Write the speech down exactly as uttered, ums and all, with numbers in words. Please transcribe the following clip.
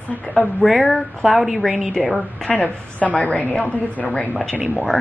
It's like a rare cloudy rainy day, or kind of semi-rainy. I don't think it's gonna rain much anymore.